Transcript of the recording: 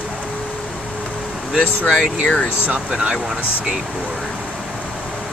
This right here is something I want to skateboard.